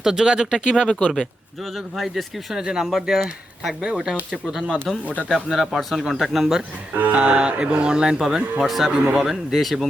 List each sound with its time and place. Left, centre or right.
0.0 s speech: centre
1.7 s speech: centre
2.8 s speech: centre
3.2 s speech: centre
6.9 s music: right
7.2 s speech: right
8.6 s speech: centre